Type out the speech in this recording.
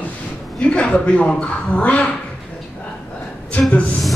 You got to be on crack to decide.